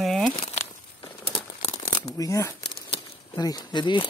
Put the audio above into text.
Nih, durinya. Ngeri. Jadi.